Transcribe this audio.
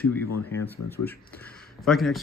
Two evil enhancements, which if I can